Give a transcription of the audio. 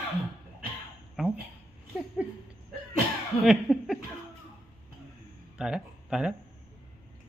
เอ้า ตายแล้ว ตายแล้ว